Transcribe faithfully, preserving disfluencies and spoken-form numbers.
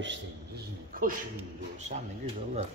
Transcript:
Things, isn't it? Cushions or something, isn't it? Look.